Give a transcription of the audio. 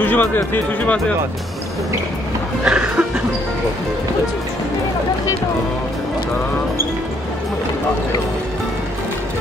조심하세요. 뒤에 조심하세요. 자.